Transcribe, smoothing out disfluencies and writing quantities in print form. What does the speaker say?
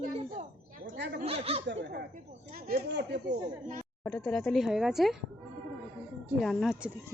ওটা তোলাতুলি হয়ে গেছে, কি রান্না হচ্ছে দেখি।